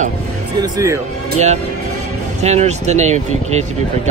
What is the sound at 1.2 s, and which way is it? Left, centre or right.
Speech, right.